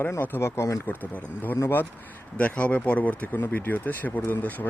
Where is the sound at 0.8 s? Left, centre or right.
Left.